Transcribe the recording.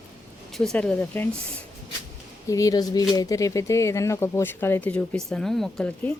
చూసారు కదా ఫ్రెండ్స్, ఇది ఈరోజు వీడియో అయితే. రేపైతే ఏదన్నా ఒక పోషకాలు అయితే చూపిస్తాను మొక్కలకి.